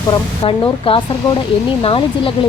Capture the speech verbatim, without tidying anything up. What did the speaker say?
മലപ്പുറം, കണ്ണൂർ, കാസർഗോഡ് എന്നീ നാല് ജില്ലകളിൽ.